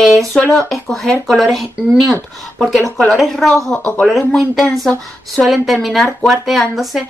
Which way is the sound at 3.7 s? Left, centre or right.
Centre.